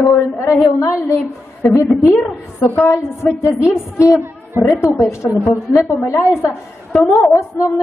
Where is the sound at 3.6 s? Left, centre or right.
Left.